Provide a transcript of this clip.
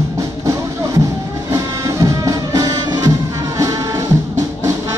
(no speech)